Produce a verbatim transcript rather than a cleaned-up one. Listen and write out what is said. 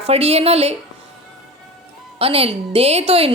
ફળીએ ન લે અને દે તોય.